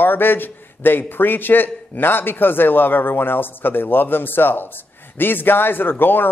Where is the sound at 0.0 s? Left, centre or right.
Left.